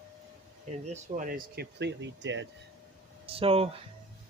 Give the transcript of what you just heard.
And this one is completely dead. So